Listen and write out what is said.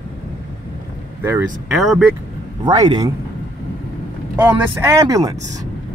There is Arabic writing on this ambulance.